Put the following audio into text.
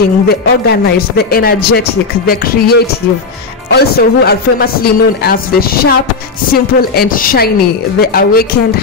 The organized, the energetic, the creative, also who are famously known as the sharp, simple and shiny, the Awakened.